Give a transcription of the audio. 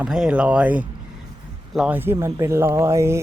ำให้รอยที่มันเป็นรอย